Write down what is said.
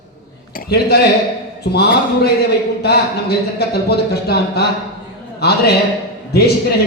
ಹೇಳ್ತಾರೆ, ಸುಮಾರು ದೂರ ಇದೆ ವೈಕುಂಠ, ನಮ್ಗೆ ಅಲ್ಲಿ ತನಕ ತಲುಪೋದಕ್ಕೆ ಕಷ್ಟ ಅಂತ. ಆದರೆ ದೇಶಿಕರೇ.